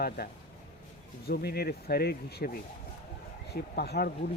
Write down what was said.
জমিনের ফেরেক হিসেবে সে পাহাড়গুলি।